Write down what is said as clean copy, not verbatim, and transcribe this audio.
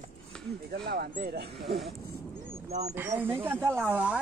Esa es la bandera. La bandera. A mí me encanta la.